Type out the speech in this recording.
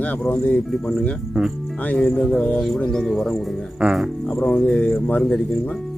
அப்புறம் வந்து இப்படி பண்ணுங்க, எந்தெந்த கூட இந்தந்த உரம் கொடுங்க, அப்புறம் வந்து மருந்து அடிக்கணும்னா.